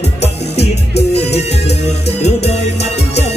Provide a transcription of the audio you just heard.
Vẫn tiếng cười đưa đôi mắt trong.